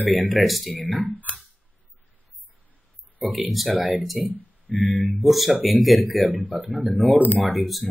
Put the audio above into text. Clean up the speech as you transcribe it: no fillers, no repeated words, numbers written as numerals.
இப்போ enter அடிச்சிட்டிங்கன்னா okay, install ஆகிடுச்சு. Bootstrap எங்கே இருக்குது அப்படின்னு பார்த்தோம்னா அந்த நோடு மாடியூல்ஸ்னு.